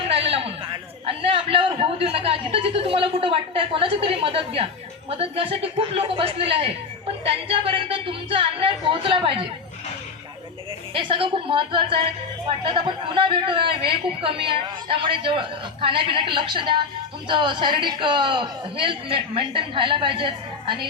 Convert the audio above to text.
राहिलेला म्हणून अन्याय आपल्यावर होऊ देऊ नका. जिथं जिथं तुम्हाला कुठं वाटतंय, कोणाची तरी मदत घ्या. मदत घ्यासाठी खूप लोक बसलेले आहे, पण त्यांच्यापर्यंत तुमचा अन्याय पोहोचला पाहिजे. हे सगळं खूप महत्त्वाचं आहे. वाटलं तर आपण पुन्हा भेटूया. वेळ खूप कमी आहे, त्यामुळे जेवढ खाण्यापिण्याकडे लक्ष द्या. तुमचं शारीरिक हेल्थ मेंटेन व्हायला पाहिजेत आणि.